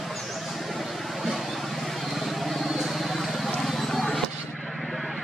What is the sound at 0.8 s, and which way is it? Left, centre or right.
Vehicle, centre.